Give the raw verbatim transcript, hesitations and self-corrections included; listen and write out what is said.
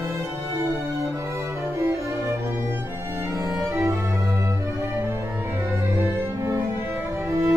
(no speech)